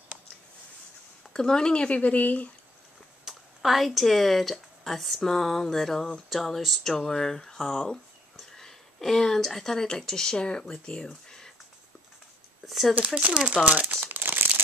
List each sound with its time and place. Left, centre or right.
1.3 s speech: centre
2.0 s speech: left
3.3 s speech: centre
12.6 s speech: centre
12.9 s speech: right
13.7 s speech: right
13.9 s crumpling: right